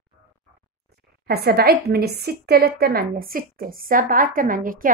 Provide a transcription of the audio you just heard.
هسا بعد من 6 لل8، 6 7 8، كام؟